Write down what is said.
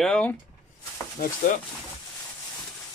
Go. Next up.